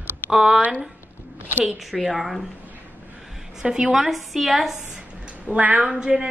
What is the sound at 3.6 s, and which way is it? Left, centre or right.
A woman's voice, centre.